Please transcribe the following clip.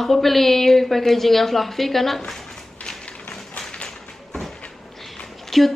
Aku pilih packaging yang fluffy karena cute.